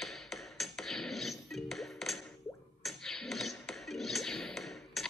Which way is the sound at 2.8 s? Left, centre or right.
Centre.